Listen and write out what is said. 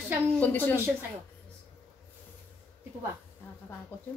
Siyang Kondisyon. Kondisyon sa'yo. Di po ba? Nakakatakot yun.